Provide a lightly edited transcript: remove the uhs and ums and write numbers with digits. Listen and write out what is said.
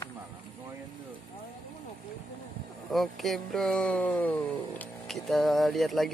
Oke bro, kita lihat lagi.